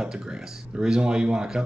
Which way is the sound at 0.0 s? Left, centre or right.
Centre.